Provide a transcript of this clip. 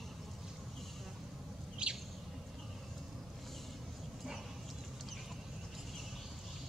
(no speech)